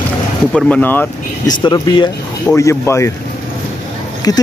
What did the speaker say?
ऊपर मीनार इस तरफ भी है और ये बाहर। कितनी।